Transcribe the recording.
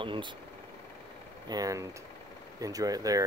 Mountains and enjoy it there.